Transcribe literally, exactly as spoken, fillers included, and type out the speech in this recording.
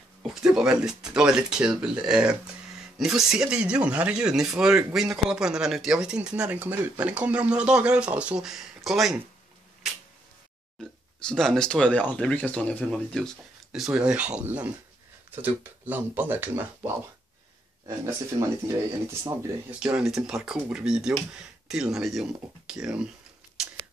Och det var väldigt, det var väldigt kul. Eh, ni får se videon, herregud. Ni får gå in och kolla på den när den är ute. Jag vet inte när den kommer ut, men den kommer om några dagar i alla fall, så kolla in. Så där, nu står jag där jag aldrig brukar stå när jag filmar videos. Nu står jag i hallen. Satt upp lampan där till och med. Wow. Eh, jag ska filma en liten grej, en lite snabb grej. Jag ska göra en liten parkour-video till den här videon och eh,